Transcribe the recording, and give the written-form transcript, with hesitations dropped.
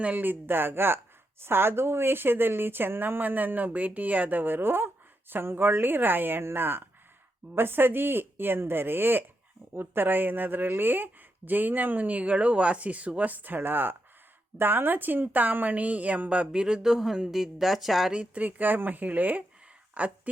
ನಲ್ಲಿದ್ದಾಗ ಸಾಧು ವೇಷದಲ್ಲಿ ಚೆನ್ನಮ್ಮನನ್ನು ಭೇಟಿಯಾದವರು ಸಂಗೊಳ್ಳಿ ರಾಯಣ್ಣ. ಬಸದಿ ಎಂದರೆ ಉತ್ತರ ಏನದರಲ್ಲಿ? ಜೈನ ಮುನಿಗಳು ವಾಸಿಸುವ ಸ್ಥಳ. ದಾನಚಿಂತಾಮಣಿ ಎಂಬ ಬಿರುದು ಹೊಂದಿದ್ದ ಚಾರಿತ್ರಿಕ ಮಹಿಳೆ ಅತ್ತಿ.